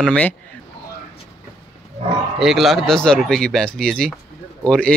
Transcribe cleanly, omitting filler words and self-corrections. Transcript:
में 1,10,000 रुपये की भैंस ली है जी। और एक।